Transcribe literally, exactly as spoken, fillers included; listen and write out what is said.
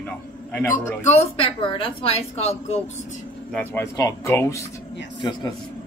No, I never really. Ghost pepper. That's why it's called ghost. That's why it's called ghost? Yes. Just because.